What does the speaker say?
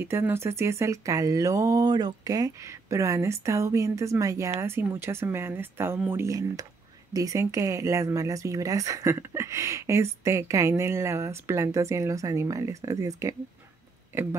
No sé si es el calor o qué, pero han estado bien desmayadas y muchas se me han estado muriendo. Dicen que las malas vibras caen en las plantas y en los animales. Así es que.